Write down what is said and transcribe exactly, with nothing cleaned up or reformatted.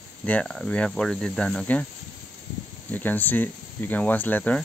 There we have already done. Okay, you can see, you can watch later.